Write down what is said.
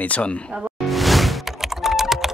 छन्।